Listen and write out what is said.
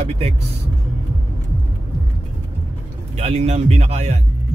Cavitex. Galing ng Binakayan.